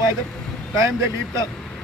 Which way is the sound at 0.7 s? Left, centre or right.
Right.